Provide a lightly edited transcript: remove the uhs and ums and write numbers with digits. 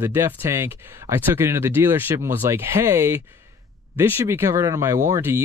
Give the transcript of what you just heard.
The DefTank, I took it into the dealership and was like, hey, this should be covered under my warranty.